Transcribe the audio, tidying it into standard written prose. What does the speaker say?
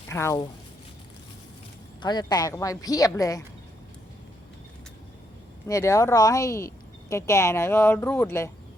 เพรา เขาจะแตกออกมาเพียบเลย เนี่ยเดี๋ยวรอให้แก่ๆหน่อยก็รูดเลย